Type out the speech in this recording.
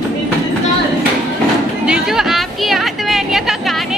जीजू आपकी याद में अन्या का गाने।